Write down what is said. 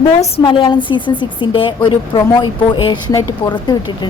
Boss Malayalam season 6-ന്റെ ഒരു promo ഇപ്പോൾ ഏഷ്യനെറ്റ് പുറത്തുവിട്ടിട്ടുണ്ട്.